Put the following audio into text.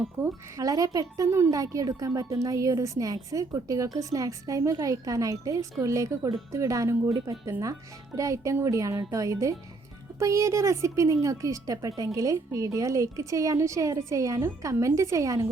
നോക്കൂ, വളരെ പെട്ടെന്ന് ഉണ്ടാക്കിയെടുക്കാൻ പറ്റുന്ന ഈ ഒരു സ്നാക്സ് കുട്ടികൾക്ക് സ്നാക്സ് ടൈം കഴിക്കാനായിട്ട് സ്കൂളിലേക്ക് കൊടുത്തു വിടാനും കൂടി പറ്റുന്ന ഒരു ഐറ്റം കൂടിയാണ് കേട്ടോ ഇത്. അപ്പോൾ ഈ ഒരു റെസിപ്പി നിങ്ങൾക്ക് ഇഷ്ടപ്പെട്ടെങ്കിൽ വീഡിയോ ലൈക്ക് ചെയ്യാനും ഷെയർ ചെയ്യാനും കമൻറ്റ് ചെയ്യാനും.